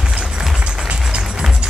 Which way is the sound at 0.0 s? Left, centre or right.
Right.